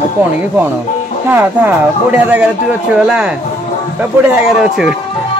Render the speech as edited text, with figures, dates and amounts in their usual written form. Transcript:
କ'ଣ କି କ'ଣ? ଥା ଥା, ବଢ଼ିଆ ଜାଗାରେ ତୁ ଅଛୁ ହେଲା, ବଢ଼ିଆ ଜାଗାରେ ଅଛୁ।